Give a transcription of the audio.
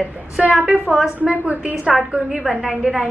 सो यहाँ पे फर्स्ट मैं कुर्ती स्टार्ट करूँगी 199।